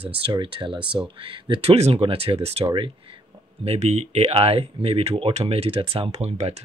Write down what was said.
And storytellers. So the tool isn't going to tell the story. Maybe AI, maybe it will automate it at some point, but